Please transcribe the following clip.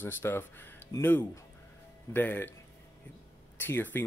And stuff knew that Teofimo